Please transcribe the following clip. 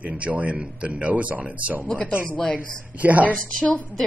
enjoying the nose on it so much. Look at those legs. Yeah. There's